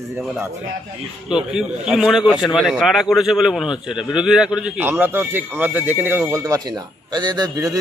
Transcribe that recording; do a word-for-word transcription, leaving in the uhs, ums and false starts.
Camera আছে। তো কি কি মনে করছেন, মানে কারা করেছে বলে মনে হচ্ছে? এটা বিরোধীরা করেছে কি? আমরা তো ঠিক আমাদের দেখে নিয়ে বলতে পারছি না, তাই এদের বিরোধী।